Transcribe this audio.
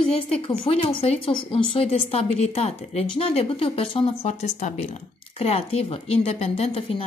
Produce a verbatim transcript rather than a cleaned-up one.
Este că voi le oferiți un soi de stabilitate. Regina de bâte e o persoană foarte stabilă, creativă, independentă financiar.